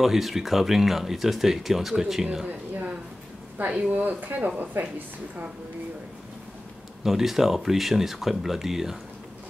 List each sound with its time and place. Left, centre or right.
0.0 s speech: centre
2.4 s a sound: right
3.9 s a woman's voice: right
7.0 s speech: centre